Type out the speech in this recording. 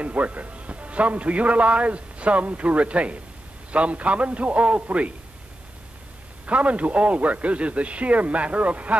Workers, some to utilize, some to retain, some common to all three. Common to all workers is the sheer matter of how.